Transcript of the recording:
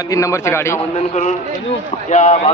3 नंबरची गाडी. वंदन करून या.